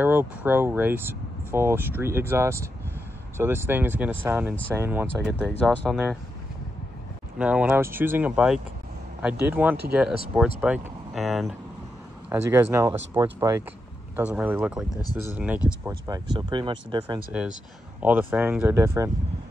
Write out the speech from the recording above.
AeroPro Race full street exhaust. So this thing is gonna sound insane once I get the exhaust on there. Now, when I was choosing a bike, I did want to get a sports bike, and as you guys know, a sports bike doesn't really look like this. This is a naked sports bike. So pretty much the difference is all the fairings are different.